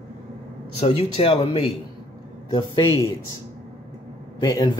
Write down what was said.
So you telling me the feds been